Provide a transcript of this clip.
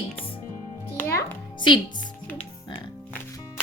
Chia seeds. হ্যাঁ।